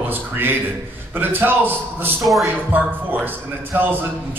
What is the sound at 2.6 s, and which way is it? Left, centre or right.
A man's voice, right.